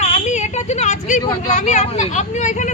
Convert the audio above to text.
আমি এটার জন্য আজকেই ফোন করলাম। আপনি ওইখানে।